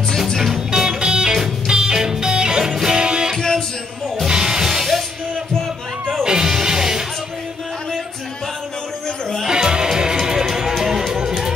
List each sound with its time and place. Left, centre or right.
0.8 s music: right
3.3 s music: centre
4.3 s music: right
6.2 s music: right
9.5 s music: right